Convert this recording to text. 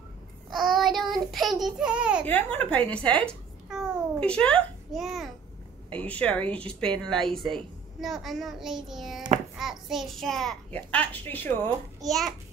Oh, I don't want to paint his head. You don't want to paint his head? Oh. You sure? Yeah. Are you sure? Are you just being lazy? No, I'm not lazy. I'm actually sure. You're actually sure? Yep.